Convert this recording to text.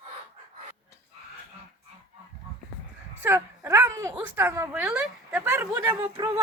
Все, раму установили. Тепер будемо проводити.